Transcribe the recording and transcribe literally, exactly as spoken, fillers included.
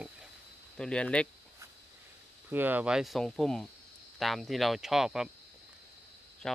ทุเรียนเล็ก เพื่อไว้ทรงพุ่มตามที่เราชอบครับ